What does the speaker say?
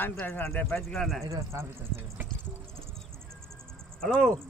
சாமி பேசுகிறேன், பைத்தியக்காரனே. ஹலோ.